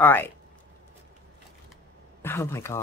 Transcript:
All right. Oh my God.